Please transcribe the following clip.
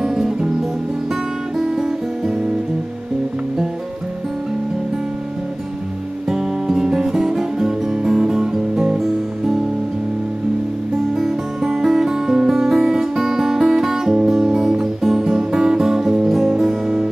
(no speech)